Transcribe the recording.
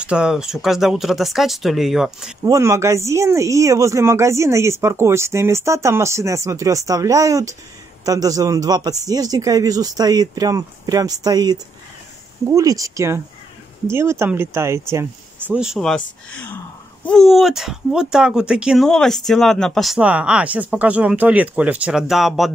Что каждое утро таскать, что ли, ее? Вон магазин, и возле магазина есть парковочные места. Там машины, я смотрю, оставляют. Там даже вон два подснежника, я вижу, стоит. Прям стоит. Гулечки, где вы там летаете? Слышу вас. Вот так вот, такие новости. Ладно, пошла. А, сейчас покажу вам туалет, Коля вчера. Да,